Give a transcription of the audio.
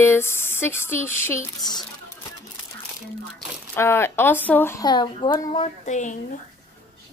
Is 60 sheets. I also have one more thing.